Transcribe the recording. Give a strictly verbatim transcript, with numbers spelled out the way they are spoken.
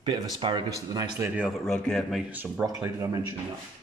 Bit of asparagus that the nice lady over at Road gave me, some broccoli, did I mention that?